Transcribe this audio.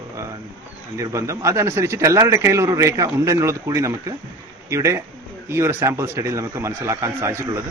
നിർബന്ധം. അതനുസരിച്ചിട്ട് എല്ലാവരുടെ കയ്യിലൊരു രേഖ ഉണ്ടെന്നുള്ളത് കൂടി നമുക്ക് ഇവിടെ ഈ ഒരു സാമ്പിൾ സ്റ്റഡിയിൽ നമുക്ക് മനസ്സിലാക്കാൻ സാധിച്ചിട്ടുള്ളത്.